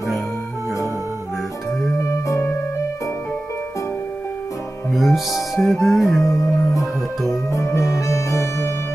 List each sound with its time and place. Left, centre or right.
4.9 s music: centre
6.2 s music: left